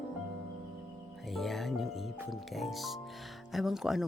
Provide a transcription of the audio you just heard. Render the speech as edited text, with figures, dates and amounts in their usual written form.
Ayan yung ibon, guys. Ewan ko ano.